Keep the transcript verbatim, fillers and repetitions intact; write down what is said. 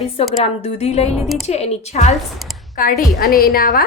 અઢીસો ગ્રામ દૂધી લઈ લીધી છે, એની છાલ કાઢી અને એના આવા.